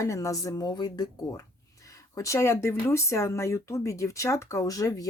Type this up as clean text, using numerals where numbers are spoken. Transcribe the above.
На зимовий декор. Хоча я дивлюся на Ютубі, дівчатка вже.